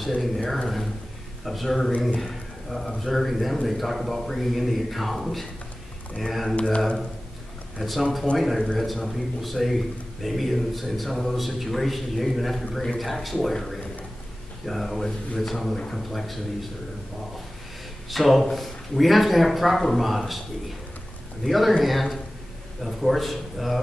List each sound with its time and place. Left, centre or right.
0.4 s speech: centre
1.4 s a man's voice: centre
6.5 s speech: left
7.8 s a man's voice: centre
18.1 s a man's voice: centre